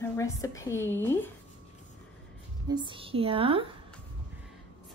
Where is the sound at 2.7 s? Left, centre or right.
Centre.